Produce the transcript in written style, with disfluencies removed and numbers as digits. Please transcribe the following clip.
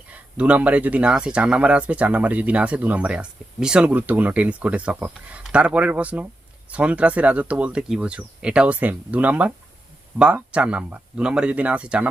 2 নম্বরে যদি না আসে 4 নম্বরে আসবে, 4 নম্বরে যদি না আসে 2 নম্বরে আসবে। ভীষণ গুরুত্বপূর্ণ টেনিস কোর্টের শপথ। তারপরের প্রশ্ন, সন্ত্রাসের রাজত্ব বলতে কি বোঝো? এটাও সেম, 2 নাম্বার বা 4 নাম্বার। 2 নম্বরে যদি না আসে 4।